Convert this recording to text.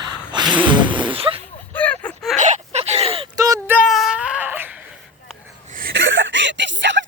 Туда! Ты вся.